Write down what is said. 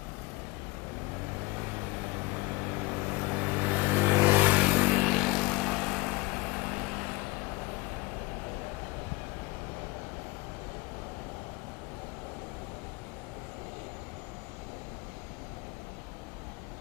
(no speech)